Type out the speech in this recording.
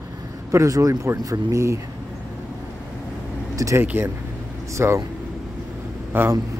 But it was really important for me to take in. So,